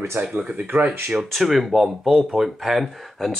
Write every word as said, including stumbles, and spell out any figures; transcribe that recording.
We take a look at the Greatshield two in one ballpoint pen and